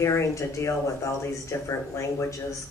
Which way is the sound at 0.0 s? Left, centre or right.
Left.